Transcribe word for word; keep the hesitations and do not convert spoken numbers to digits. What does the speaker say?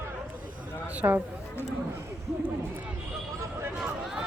সব।